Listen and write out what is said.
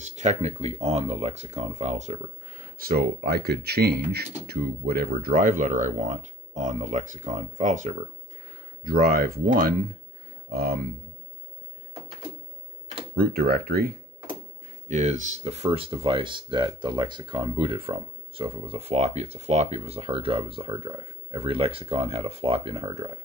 Technically on the Lexicon file server. So I could change to whatever drive letter I want on the Lexicon file server. Drive 1 root directory is the first device that the Lexicon booted from. So if it was a floppy, it's a floppy. If it was a hard drive, it was a hard drive. Every Lexicon had a floppy and a hard drive.